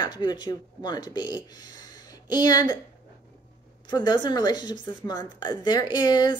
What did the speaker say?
Out to be what you want it to be. And for those in relationships this month, there is